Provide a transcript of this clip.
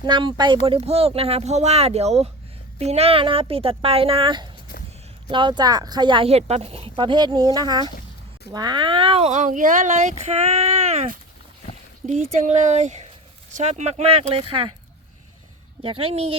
นำไปบริโภคนะคะ เพราะว่าเดี๋ยวปีหน้านะคะปีถัดไปนะ เราจะขยายเห็ดประเภทนี้นะคะ ว้าว ออกเยอะเลยค่ะ ดีจังเลย ชอบมาก ๆ เลยค่ะ อยากให้มี